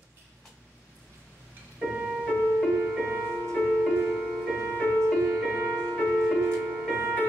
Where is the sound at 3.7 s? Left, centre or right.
Centre.